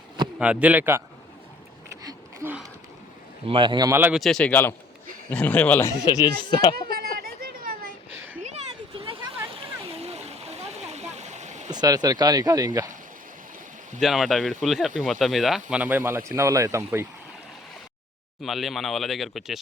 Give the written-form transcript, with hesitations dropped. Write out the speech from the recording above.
అది లెక్క. ఇంకా మళ్ళీ గుచ్చేసే గాలం. నేను పోయి మళ్ళీ చేస్తా. సరే సరే, కానీ కానీ ఇంకా ఇదే అనమాట. వీడు ఫుల్ హ్యాపీ మొత్తం మీద. మనం పోయి మళ్ళీ చిన్న వల్ల అవుతాం పోయి. మళ్ళీ మన వాళ్ళ దగ్గరికి వచ్చేసి.